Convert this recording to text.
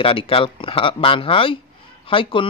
រ៉ាឌីកាល់បានហើយ ហើយគុណ